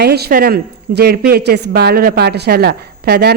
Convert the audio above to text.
Maheshwaram ZPHS బాలుర పాఠశాల ప్రధాన.